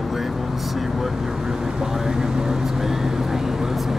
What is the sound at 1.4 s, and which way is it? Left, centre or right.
Speech, centre.